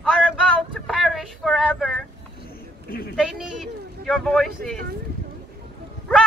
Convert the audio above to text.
Are about to perish forever. They need your voices.